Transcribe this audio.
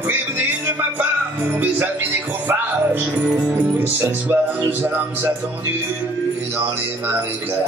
Prévenez de ma part mes amis nécrophages que ce soir nous sommes attendus dans les marécages.